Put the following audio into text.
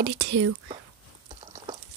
To.